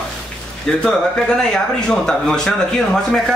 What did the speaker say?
Diretor, vai pegando aí, abre junto, tá mostrando aqui? Não mostra minha cara.